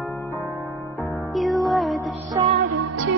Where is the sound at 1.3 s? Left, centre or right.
Centre.